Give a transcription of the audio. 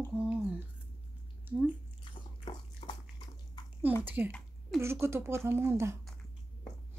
먹어. 응? 어머, 어떡해. 루루 것도 오빠가 다 먹는다.